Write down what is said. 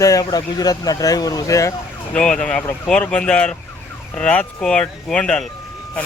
આપણા ગુજરાતના ડ્રાઈવરો છે. જોવો તમે, આપણે પોરબંદર, રાજકોટ, ગોંડલ. અને